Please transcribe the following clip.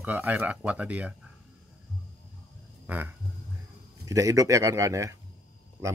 Ke air aqua tadi ya. Nah, tidak hidup ya kawan-kawan ya.